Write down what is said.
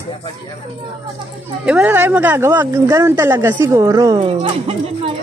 Eh, wala tayong magagawa. Ganun talaga siguro.